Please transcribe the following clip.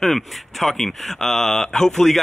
Talking. Hopefully you guys